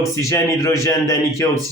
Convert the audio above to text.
Oksijen hidrojenden 2 oksijen.